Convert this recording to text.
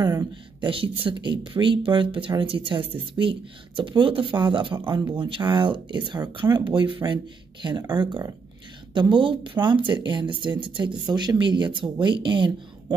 That she took a pre-birth paternity test this week to prove the father of her unborn child is her current boyfriend, Ken Urker. The move prompted Anderson to take to social media to weigh in.